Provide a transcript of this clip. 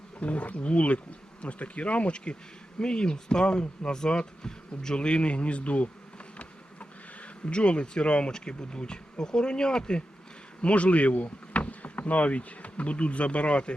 У вулику. Ось такі рамочки ми їм ставимо назад у бджолине гніздо. Бджоли ці рамочки будуть охороняти, можливо, навіть будуть забирати.